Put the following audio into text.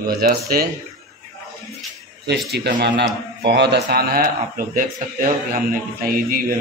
वजह से। तो स्टिकर मारना बहुत आसान है, आप लोग देख सकते हो कि हमने कितना इजी वे।